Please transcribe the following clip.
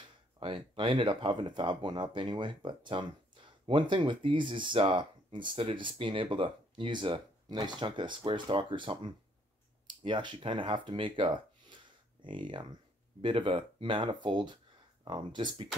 I ended up having to fab one up anyway. But one thing with these is instead of just being able to use a nice chunk of square stock or something, you actually kind of have to make a bit of a manifold, just